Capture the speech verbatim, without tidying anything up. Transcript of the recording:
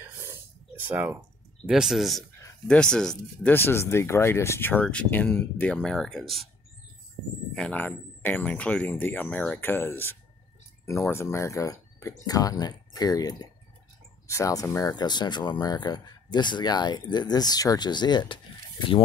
So this is this is this is the greatest church in the Americas. And I am including the Americas, North America continent, period. South America, Central America. This is guy, th- this church is it. If you want.